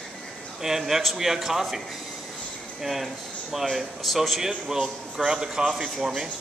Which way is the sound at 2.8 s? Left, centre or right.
Centre.